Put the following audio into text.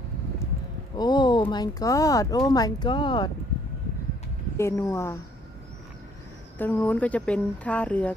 โอ้ my god โอ้ my god เจนัว ตรงนู้นก็จะเป็นท่าเรือ